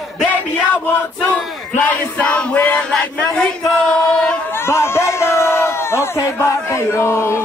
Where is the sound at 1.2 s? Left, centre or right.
Left.